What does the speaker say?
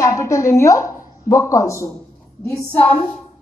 Capital in your book also. The sun.